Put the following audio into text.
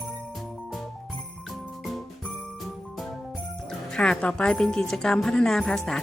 ค่ะ ต่อไปเป็นกิจกรรมพัฒนาภาษา